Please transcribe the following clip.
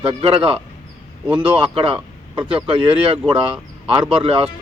దగ్గరగా ఉందో అక్కడ ప్రతి ఒక్క ఏరియాకు కూడా హార్బర్లు.